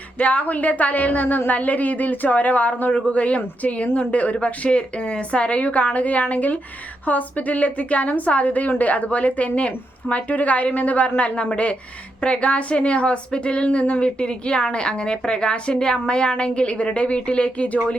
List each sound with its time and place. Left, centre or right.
0.2 s a woman's voice: left